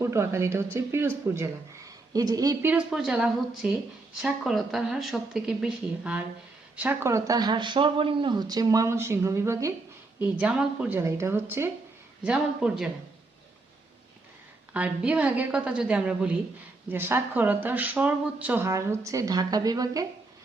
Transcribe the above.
পটুয়াখালী, এটা হচ্ছে পিরোজপুর জেলা। এই যে এই পিরোজপুর জেলা হচ্ছে সাক্ষরতার হার সব থেকে বেশি, আর সাক্ষরতার হার সর্বনিম্ন হচ্ছে ময়মনসিংহ বিভাগে এই জামালপুর জেলা, এটা হচ্ছে জামালপুর জেলা। আর বিভাগের কথা যদি আমরা বলি যে সাক্ষরতার সর্বোচ্চ হার হচ্ছে ঢাকা বিভাগে।